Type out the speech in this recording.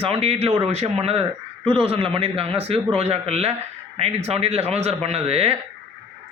78இல் ஒரு விஷயம் பண்ணது 2000இல் பண்ணியிருக்காங்க. சிவப்பு ரோஜாக்களில் 1978இல் கமல் சார் பண்ணது.